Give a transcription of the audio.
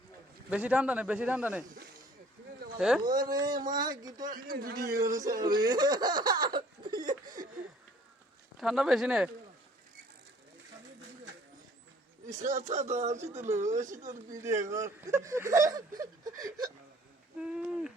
বেশি ঠান্ডা নেই, বেশি ঠান্ডা নেই। হ্যাঁ। ওরে মা, গিটার ভিডিও করেছে রে। ঠান্ডা বেশি নেই। সাদা শীতল শীতল ভিডিও কর।